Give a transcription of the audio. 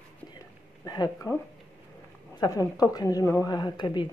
هكا. صافي نبقاو كنجمعوها هكا.